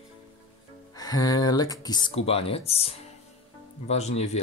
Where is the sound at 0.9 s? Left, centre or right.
Centre.